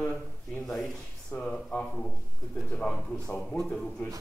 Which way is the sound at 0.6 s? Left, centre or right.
Centre.